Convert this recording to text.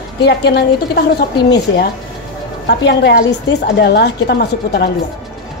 Keyakinan itu kita harus optimis ya. Tapi yang realistis adalah kita masuk putaran 2.